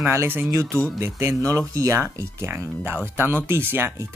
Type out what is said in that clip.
Canales en YouTube de tecnología y que han dado esta noticia y